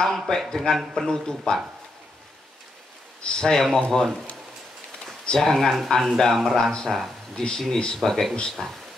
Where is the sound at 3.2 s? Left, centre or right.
Centre.